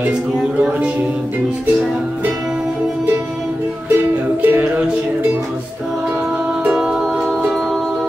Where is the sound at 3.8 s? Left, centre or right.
Right.